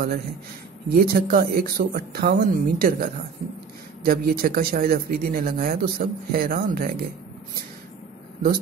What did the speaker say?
है। ये छक्का 158 मीटर का था। जब ये छक्का शाहिद अफरीदी ने लगाया तो सब हैरान रह गए। दोस्तों।